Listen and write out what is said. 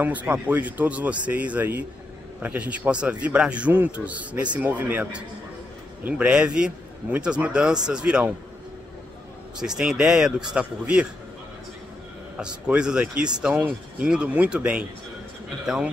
Com o apoio de todos vocês aí, para que a gente possa vibrar juntos nesse movimento. Em breve, muitas mudanças virão. Vocês têm ideia do que está por vir? As coisas aqui estão indo muito bem. Então,